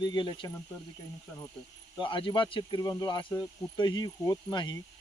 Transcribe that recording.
गेल्याच्या नंतर जे काही नुकसान होतं, तर अजिबात शेतकरी बांधव असं कुठंही होत नाही.